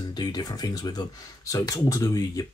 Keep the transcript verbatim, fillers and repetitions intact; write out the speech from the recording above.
And do different things with them. So it's all to do with your